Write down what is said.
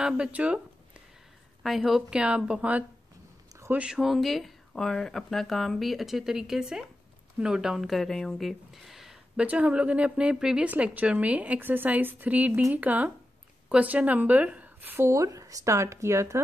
आप बच्चों, I hope कि आप बहुत खुश होंगे और अपना काम भी अच्छे तरीके से नोट डाउन कर रहे होंगे। बच्चों, हम लोगों ने अपने प्रीवियस लेक्चर में एक्सरसाइज 3D का question number 4 start किया था।